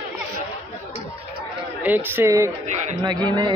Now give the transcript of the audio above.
एक से एक नगीने।